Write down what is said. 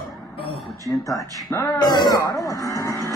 Put you in touch. No, I don't want you.